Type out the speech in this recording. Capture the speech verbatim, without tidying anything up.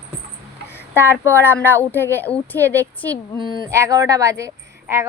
তারপর আমরা উঠে গে উঠে দেখছি এগারোটা বাজে। এগারো।